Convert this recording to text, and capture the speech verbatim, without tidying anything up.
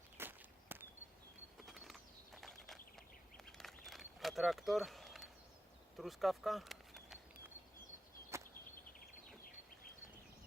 Atraktor, truskawka.